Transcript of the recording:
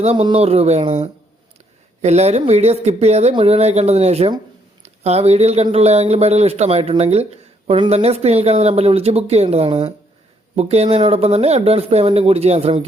300 രൂപയാണ്. എല്ലാവരും video skip ചെയ്യാതെ മുഴുവനായി കണ്ടതിന് ശേഷം ആ വീഡിയോയിൽ കണ്ടിട്ടുള്ള ഏതെങ്കിലും ബേഡുകൾ ഇഷ്ടമായിട്ടുണ്ടെങ്കിൽ ഉടൻ തന്നെ സ്ക്രീനിൽ കാണുന്ന നമ്പറിൽ വിളിച്ച് ബുക്ക് ചെയ്യേണ്ടതാണ്. ബുക്ക് ചെയ്യുന്നതിനോടൊപ്പം തന്നെ അഡ്വാൻസ് പേയ്മെൻറ്റും കൂടി ചെയ്യാൻ ശ്രമിക്കുക.